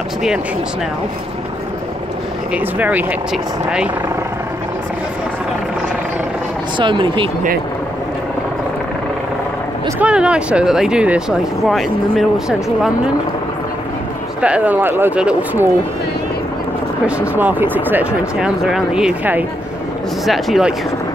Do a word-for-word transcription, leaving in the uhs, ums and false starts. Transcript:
Up to the entrance now. It is very hectic today. So many people here. It's kind of nice though that they do this like right in the middle of central London. It's better than like loads of little small Christmas markets et cetera in towns around the U K. This is actually like